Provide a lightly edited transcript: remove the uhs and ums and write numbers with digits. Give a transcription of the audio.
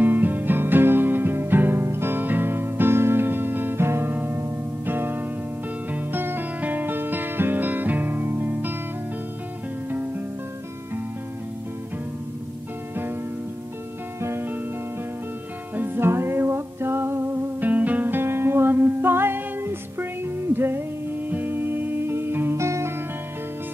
As I walked out one fine spring day.